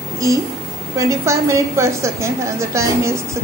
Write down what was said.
E 25 minutes per second and the time is